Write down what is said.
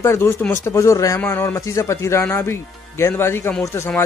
पर दोस्तों मुस्तफिजुर रहमान और मथीसा पथिराना भी गेंदबाजी का मोर्चा संभाल।